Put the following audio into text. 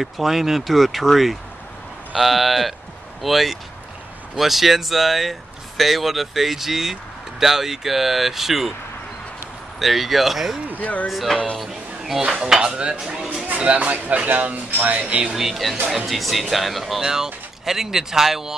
A plane into a tree. 我现在飞我的飞机到一个树。There you go. Hey. So, well, a lot of it. So that might cut down my 8-week MTC time at home. Now, heading to Taiwan.